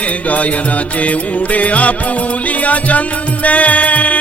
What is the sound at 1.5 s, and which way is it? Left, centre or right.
Music, left.